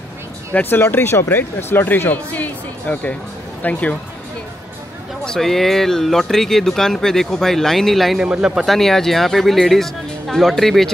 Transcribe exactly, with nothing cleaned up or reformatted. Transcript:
That's a lottery shop, right? That's lottery shop. Okay, thank you. So ये lottery की दुकान पे देखो भाई, लाइन ही लाइन है। मतलब पता नहीं आज यहाँ पे भी लेडीज़ लॉटरी बेच।